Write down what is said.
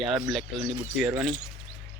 આવે બ્લેક કલરની બુટ્ટી પહેરવાની.